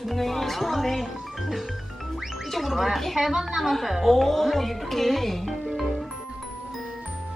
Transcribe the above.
좋네, 시원해. 이쪽으로 좋아요. 볼게. 3번 남았어요. 오, 이렇게.